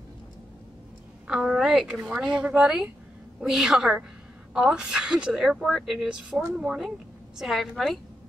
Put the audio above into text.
All right, good morning, everybody. We are off to the airport. It is 4 in the morning. Say hi, everybody.